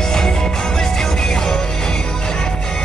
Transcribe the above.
I would still be holding you like this.